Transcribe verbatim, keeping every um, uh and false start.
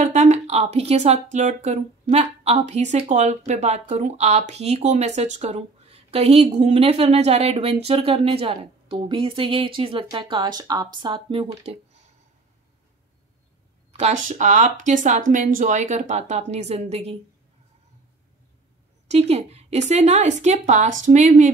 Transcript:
करता है मैं आप ही के साथ फ्लर्ट करूं, मैं आप ही से कॉल पे बात करूं, आप ही को मैसेज करूं। कहीं घूमने फिरने जा रहा है, एडवेंचर करने जा रहा है, तो भी इसे यही चीज लगता है काश आप साथ में होते, काश आपके साथ में एंजॉय कर पाता अपनी जिंदगी। ठीक है, इसे ना इसके पास्ट में।